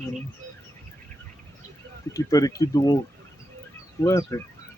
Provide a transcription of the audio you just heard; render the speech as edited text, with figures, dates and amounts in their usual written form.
Такі перекидував плети.